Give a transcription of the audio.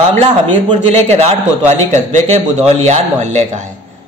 मामला हमीरपुर जिले के राठ कोतवाली कस्बे के बुधौलियान मोहल्ले का है।